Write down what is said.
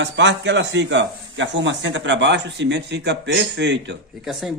As partes que ela fica, que a forma senta para baixo, o cimento fica perfeito. Fica sem.